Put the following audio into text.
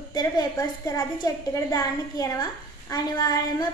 උත්තර පේපර්ස් කරද්දි චැට් එකට දාන්න කියනවා. අනිවාර්යයෙන්ම.